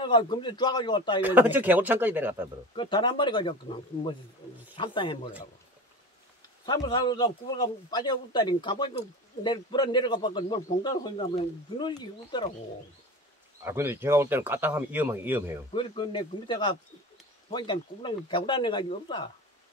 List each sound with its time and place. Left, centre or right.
0.0 s a man's voice: centre
1.2 s speech: centre
2.7 s a man's voice: centre
6.6 s a man's voice: centre
13.7 s speech: centre
15.7 s a man's voice: centre